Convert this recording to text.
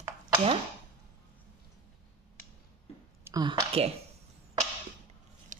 Ya. Okey.